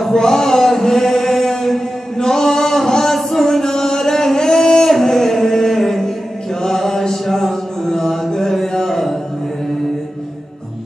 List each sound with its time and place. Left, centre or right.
0.1 s chant: centre